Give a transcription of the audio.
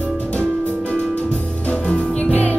You get